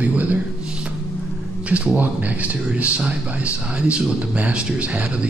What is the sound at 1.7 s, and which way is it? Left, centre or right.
Speech, right.